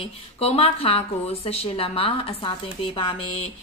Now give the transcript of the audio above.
ကုံမခါကို18လက်မအစားသွင်းပေးပါမယ်။